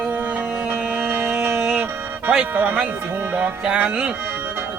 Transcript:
ค่อยก็ว่ามันสิหุงดอกจัน